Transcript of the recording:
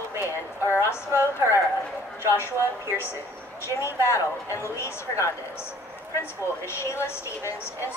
Band are Erasmo Herrera, Joshua Pearson, Jimmy Battle, and Luis Hernandez. Principal is Sheila Stevens and